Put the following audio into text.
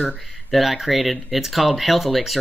That I created. It's called Health Elixir.